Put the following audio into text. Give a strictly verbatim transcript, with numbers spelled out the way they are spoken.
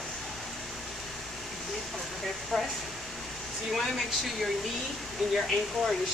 Overhead press. So you wanna make sure your knee and your ankle are in